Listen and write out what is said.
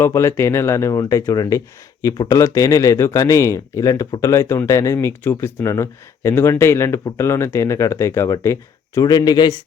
లోపలే తేనెలు అనేవి ఉంటాయి చూడండి. ఈ పుట్టలో తేనె లేదు, కానీ ఇలాంటి పుట్టలు అయితే ఉంటాయనేది మీకు చూపిస్తున్నాను. ఎందుకంటే ఇలాంటి పుట్టలోనే తేనె కడతాయి కాబట్టి. చూడండి గైస్.